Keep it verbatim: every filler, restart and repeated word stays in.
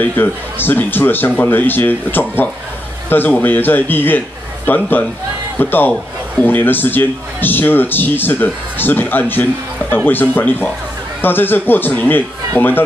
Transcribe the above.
一个食品出了相关的一些状况，但是我们也在立院短短不到五年的时间，修了七次的食品安全呃卫生管理法。那在这个过程里面，我们当。